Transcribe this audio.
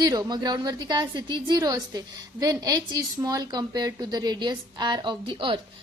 Zero. मग ग्राउंडवरती काय असते ती? झिरो असते. When h is small compare to the radius r of the earth.